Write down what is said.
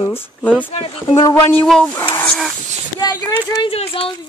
Move, move. I'm gonna run you over. Yeah, you're gonna turn into a zombie.